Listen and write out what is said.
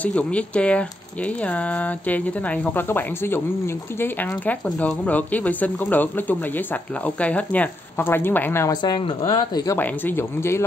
Sử dụng giấy tre như thế này, hoặc là các bạn sử dụng những cái giấy ăn khác bình thường cũng được, giấy vệ sinh cũng được, nói chung là giấy sạch là ok hết nha. Hoặc là những bạn nào mà sang nữa thì các bạn sử dụng giấy.